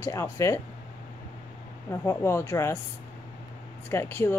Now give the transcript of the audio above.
Outfit, or well, dress. It's got cute little